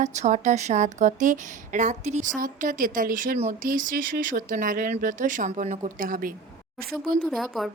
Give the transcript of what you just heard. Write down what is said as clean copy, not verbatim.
6টা 7 গতে রাত্রি 7টা 43-এর মধ্যেই শ্রী শ্রী সত্যনারায়ণ ব্রত সম্পন্ন করতে হবে। দর্শক বন্ধুরা,